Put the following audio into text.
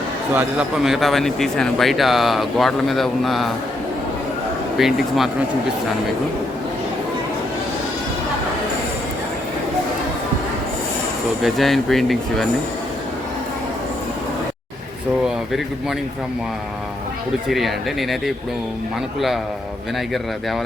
So అది తప్ప మిగతావన్నీ తీసాను. బయట గోడల మీద ఉన్న పెయింటింగ్స్ మాత్రమే చూపిస్తున్నాను మీకు. సో గజాయిన్ పెయింటింగ్స్ ఇవన్నీ. So very good morning from Puducherry అండి. నేనైతే ఇప్పుడు మనకుల వినాయకర్ దేవాలయం.